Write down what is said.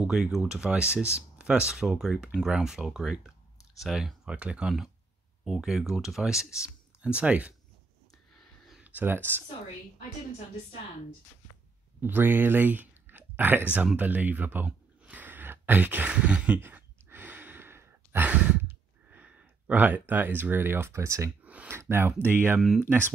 Google devices, first floor group and ground floor group. So if I click on all Google devices and save. So that's... Sorry, I didn't understand. Really? That is unbelievable. Okay. Right, that is really off-putting. Now, the Nest